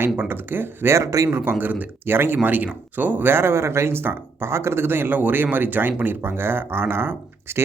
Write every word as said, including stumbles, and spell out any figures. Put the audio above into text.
பண்ணுறதுக்கு வேறு ட்ரெயின் இருக்கும், அங்கேருந்து இறங்கி மாறிக்கணும். ஸோ வேறு வேறு ட்ரெயின்ஸ் தான். பார்க்குறதுக்கு தான் எல்லாம் ஒரே மாதிரி ஜாயின் பண்ணியிருப்பாங்க. ஆனால் ஸ்டே.